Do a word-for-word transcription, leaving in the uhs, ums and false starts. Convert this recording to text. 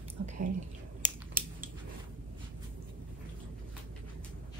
Okay.